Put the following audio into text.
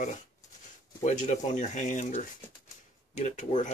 To wedge it up on your hand or get it to where it